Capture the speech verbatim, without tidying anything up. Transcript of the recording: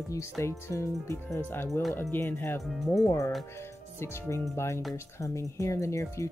You stay tuned because I will again have more six ring binders coming here in the near future.